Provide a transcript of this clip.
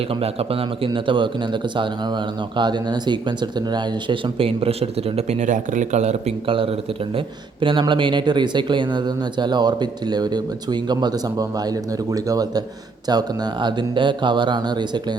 Welcome back. അപ്പോൾ നമുക്ക് ഇന്നത്തെ വർക്കിന് എന്തൊക്കെ സാധനങ്ങൾ വേണമെന്ന് നോക്കാം. ആദ്യം തന്നെ സീക്വൻസ് എടുത്തിട്ടുണ്ട്, അതിനുശേഷം പെയിൻറ്റ് ബ്രഷ് എടുത്തിട്ടുണ്ട്, പിന്നെ ഒരു acrylic colour pink colour എടുത്തിട്ടുണ്ട്. പിന്നെ നമ്മൾ മെയിനായിട്ട് റീസൈക്കിൾ ചെയ്യുന്നതെന്ന് വെച്ചാൽ ഓർബിറ്റില്ലേ, ഒരു ചുയിങ്കം പോലത്തെ സംഭവം, വായിലിടുന്ന ഒരു ഗുളിക പോലത്തെ ചവക്കുന്ന, അതിന്റെ കവറാണ് റീസൈക്കിൾ ചെയ്യുന്നത്.